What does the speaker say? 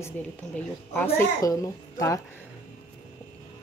Dele também eu passei pano, tá?